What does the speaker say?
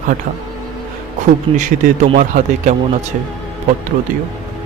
খুব নিশীথে তোমার হাতে কেমন আছে পত্র দিও।